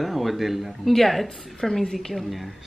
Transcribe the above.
O es del Aaron? Yeah, it's from Ezekiel. Yeah.